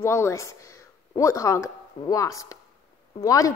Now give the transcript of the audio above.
Walrus, Warthog, Wasp, Water.